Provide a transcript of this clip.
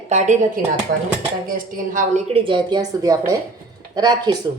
કાઢી નથી નાખવાનું, કારણ કે સ્ટીમ હાવ નીકળી જાય ત્યાં સુધી આપણે રાખીશું.